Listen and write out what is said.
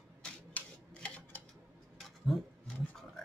Okay.